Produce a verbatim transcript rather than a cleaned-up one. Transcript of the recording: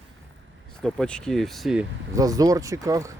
Стопачки всі в зазорчиках.